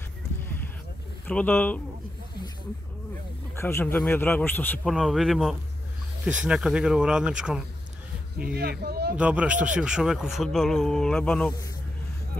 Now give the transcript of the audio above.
Prvo da kažem da mi je drago što se ponovo vidimo. Ti si nekad igrao u Radničkom i dobro je što si još uvek u fudbalu u Lebanu.